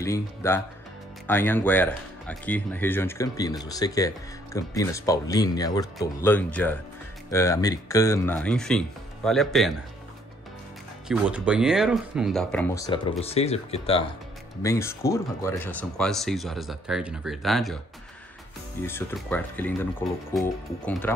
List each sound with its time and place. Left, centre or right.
0.0 s speech: centre
11.1 s speech: centre
18.9 s speech: centre